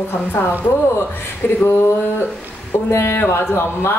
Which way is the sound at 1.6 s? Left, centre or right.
Left.